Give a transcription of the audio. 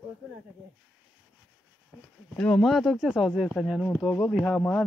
ایوا مہ ہتوک کیہ ساؤزے استانی ہنون تو گوڑی ہا مہ۔